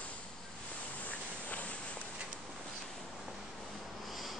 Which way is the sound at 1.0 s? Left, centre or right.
Left.